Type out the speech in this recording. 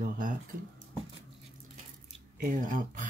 L'oracle. Et après.